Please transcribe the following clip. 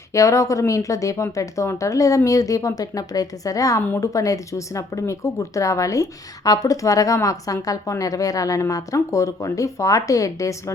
ఎవరో ఒకరు మీ ఇంట్లో దీపం పెడుతూ ఉంటారు, లేదా మీరు దీపం పెట్టినప్పుడైతే సరే ఆ ముడుపు అనేది చూసినప్పుడు మీకు గుర్తు రావాలి. అప్పుడు త్వరగా మాకు సంకల్పం నెరవేరాలని మాత్రం కోరుకోండి. 48 డేస్లో.